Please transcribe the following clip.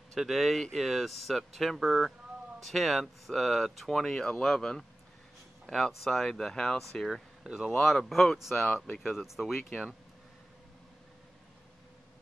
Today is September 10th, 2011. Outside the house here, there's a lot of boats out because it's the weekend.